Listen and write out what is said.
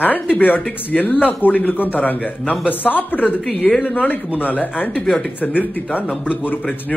Antibiotics எல்லா கோழிங்களுக்கும் தராங்க. நம்ம சாப்பிடுறதுக்கு 7 நாளைக்கு முன்னால ஆன்டிபயோட்டிக்ஸை நிறுத்திட்டா நம்மளுக்கு ஒரு பிரச்சனையும்.